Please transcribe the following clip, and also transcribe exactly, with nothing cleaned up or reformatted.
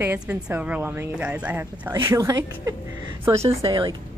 It's been so overwhelming, you guys. I have to tell you, like, so let's just say, like,